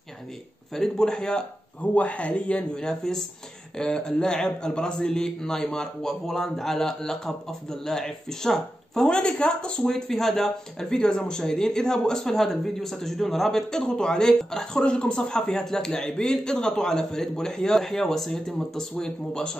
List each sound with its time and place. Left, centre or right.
0.7 s speech: centre
2.0 s speech: left